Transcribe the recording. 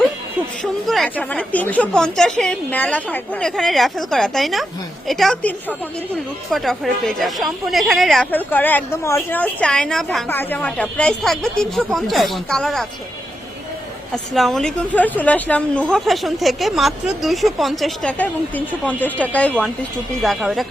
খুব সুন্দর একটা, মানে 350-এর মেলা সম্পূর্ণ এখানে র্যাফেল করা, তাই না? এটাও 300 কিন্তু লুটপাট অফারে পেয়ে যাবে। সম্পূর্ণ এখানে র্যাফেল করা, একদম অরিজিনাল চায়না পাজামাটা, প্রাইস থাকবে 350, কালার আছে। আসসালামু আলাইকুম স্যার, চলে আসলাম নুহা ফ্যাশন থেকে। মাত্র 250 টাকা এবং 350 টাকায় one piece two piece দেখাবো। এটা।